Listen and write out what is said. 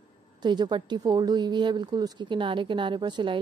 तो ये जो पट्टी फोल्ड हुई हुई है बिल्कुल उसके किनारे किनारे पर सिलाई।